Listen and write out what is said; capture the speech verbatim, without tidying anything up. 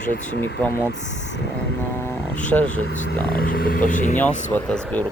Możecie mi pomóc, no, szerzyć to, żeby to się niosła ta zbiórka.